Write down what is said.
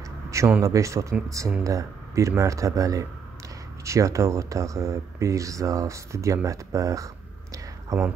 2,5 sotun içində bir mərtəbəli, 2 yataq otağı, bir zal, studiya mətbəx, hamam.